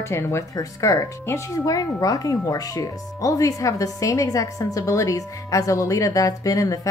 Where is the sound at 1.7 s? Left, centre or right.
Left.